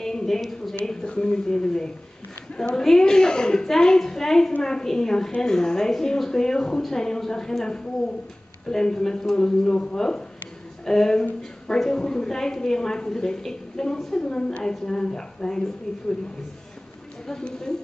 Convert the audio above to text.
Eén date van 70 minuten in de week. Dan leer je om tijd vrij te maken in je agenda. Wij singles kunnen heel goed zijn in onze agenda vol plempen met van alles en nog wat. Maar het is heel goed om tijd te leren maken om te daten. Ik ben ontzettend aan het uitweiden, of niet, sorry. Dat was mijn punt.